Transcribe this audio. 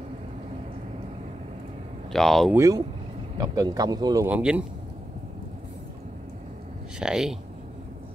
Trời ơi, quýu. Đọc cần công xuống luôn không dính. Sảy.